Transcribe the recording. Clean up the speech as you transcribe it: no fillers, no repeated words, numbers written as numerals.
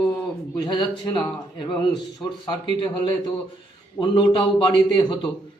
বোঝা যাচ্ছে না, এবং শর্ট সার্কিটে হলে তো অন্যটাও বাড়িতে হতো।